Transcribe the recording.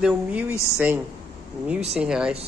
Deu 1.100 reais.